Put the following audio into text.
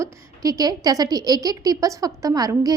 ठीक आहे, त्यासाठी एक एक टीपच फक्त मारून घेत.